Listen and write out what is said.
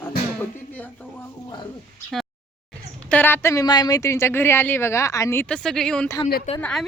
होती ती आता वाळू. तर आता मी माझ्या मैत्रिणीच्या घरी आली बघा आणि इथं सगळे येऊन थांबले. तर आम्ही.